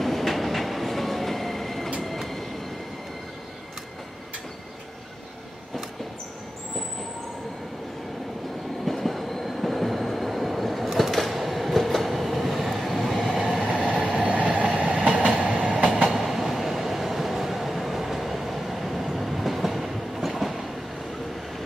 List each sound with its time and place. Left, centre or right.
0.0 s train: centre
8.8 s train: centre
13.5 s train: centre
14.2 s train: right
14.7 s train: centre
15.2 s train: right
16.0 s train: centre